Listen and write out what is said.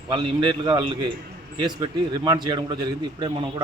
వాళ్ళని ఇమ్మీడియట్గా వాళ్ళకి కేసు పెట్టి రిమాండ్ చేయడం కూడా జరిగింది. ఇప్పుడే మనం కూడా.